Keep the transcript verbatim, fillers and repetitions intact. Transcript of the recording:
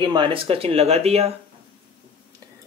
Minus का चिन्ह लगा दिया।